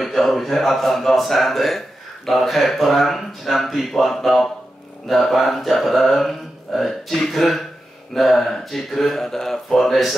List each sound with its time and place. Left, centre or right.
0.0 s speech: centre